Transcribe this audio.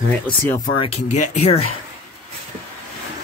All right, let's see how far I can get here.